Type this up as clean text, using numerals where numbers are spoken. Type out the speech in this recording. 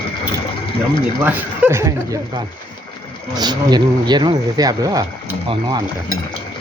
เดี๋ยวมันเย็นก่อน เย็นก่อน เย็น เย็นมันก็สิแซ่บเด้อ เอานอนกัน